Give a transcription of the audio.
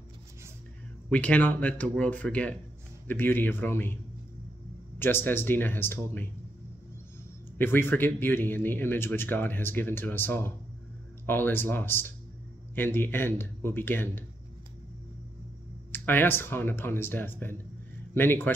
We cannot let the world forget the beauty of Romi, just as Dina has told me. If we forget beauty in the image which God has given to us all, all is lost, and the end will begin. I asked Khan upon his deathbed many questions.